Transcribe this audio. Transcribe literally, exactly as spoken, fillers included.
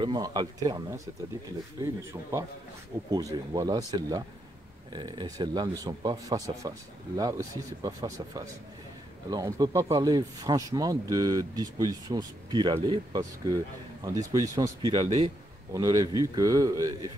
Vraiment alternes, hein, c'est-à-dire que les feuilles ne sont pas opposées. Voilà celle-là et celle-là ne sont pas face à face. Là aussi, c'est pas face à face. Alors, on ne peut pas parler franchement de disposition spiralée parce que en disposition spiralée, on aurait vu que